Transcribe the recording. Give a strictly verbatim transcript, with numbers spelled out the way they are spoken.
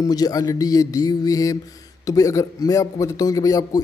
मुझे ऑलरेडी ये दी हुई है। तो भाई अगर मैं आपको बताता हूँ कि भाई आपको।